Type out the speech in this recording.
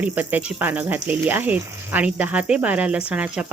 कढीपत्त्याची पानं घातलेली आहेत आणि 10 ते 12 लसणाच्या.